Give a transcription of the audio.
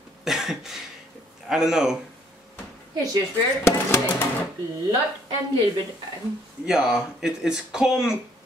I don't know. It's just weird. A lot and little bit. Yeah, it's come.